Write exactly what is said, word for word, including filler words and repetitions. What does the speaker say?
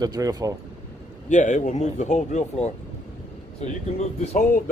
The drill floor. Yeah, it will move the whole drill floor. So you can move this whole.